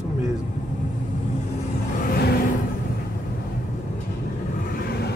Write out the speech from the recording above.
Mesmo.